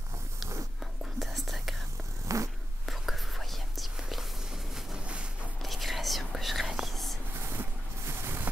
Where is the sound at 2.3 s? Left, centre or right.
Right.